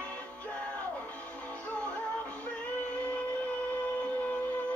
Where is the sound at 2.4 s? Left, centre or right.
Centre.